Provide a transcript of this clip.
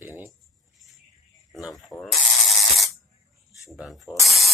Ini 6 volt, 9 volt.